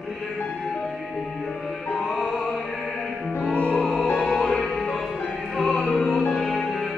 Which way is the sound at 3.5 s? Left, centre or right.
Left.